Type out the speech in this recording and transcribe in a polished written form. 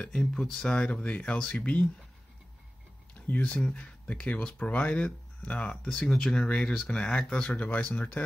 The input side of the LCB using the cables provided. The signal generator is going to act as our device under test.